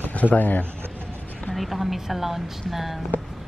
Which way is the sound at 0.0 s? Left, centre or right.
Left.